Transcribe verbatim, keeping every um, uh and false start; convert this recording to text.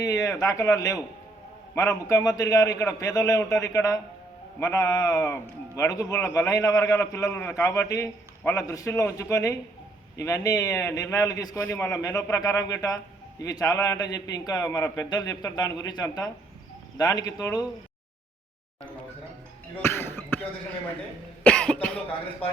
దాఖలాలు లేవు. మన ముఖ్యమంత్రి గారు ఇక్కడ పేదోళ్ళే ఉంటారు, ఇక్కడ మన బడుగు బల- బలహీన వర్గాల పిల్లలు ఉన్నారు కాబట్టి వాళ్ళ దృష్టిలో ఉంచుకొని ఇవన్నీ నిర్ణయాలు తీసుకొని మళ్ళీ మెనూ ప్రకారం గిట్ట ఇవి చాలా అంటే చెప్పి ఇంకా మన పెద్దలు చెప్తారు దాని గురించి అంతా. దానికి తోడు అవసరం. ఈరోజు ముఖ్య ఉద్దేశం ఏమంటే, గతంలో కాంగ్రెస్ పార్టీ.